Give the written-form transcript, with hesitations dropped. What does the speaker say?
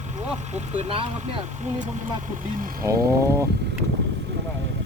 โอ้ผมเปิดน้ำครับเนี่ยพรุ่งนี้ผมจะมาขุดดิน โอ้ มากเลยครับ